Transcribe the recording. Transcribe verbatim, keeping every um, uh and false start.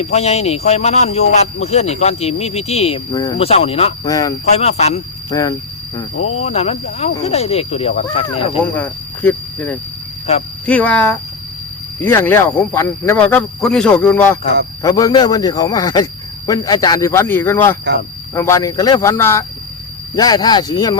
พ่อใหญ่นี่ค่อยมานอนอยู่วัดเมื่อคืนนี่ก่อนที่มีพิธี แม่น มื้อเช้านี่เนาะ แม่น ค่อยมาฝัน แม่น โอ้นั่นมันเอ้าคือได้เลขตัวเดียวกันคักแน่ ผมก็คิดนี่นี่ ครับ ที่ว่าเลี้ยงแล้วผมฝันในบอกก็คนมีโชคอยู่บ่ ครับ ถ้าเบิ่งเด้อเพิ่นที่เขามาหาเพิ่นอาจารย์ที่ฝันอีกเพิ่นว่า ครับ วันนี้ก็เลยฝันว่าย้ายท่าสีเฮียน